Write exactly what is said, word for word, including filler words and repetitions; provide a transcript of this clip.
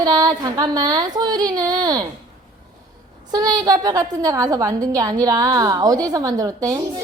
얘들아, 잠깐만. 소율이는 슬레이 카페 같은 데 가서 만든 게 아니라 어디에서 만들었대?